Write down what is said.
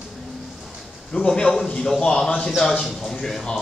如果没有问题的话，那现在要请同学哈。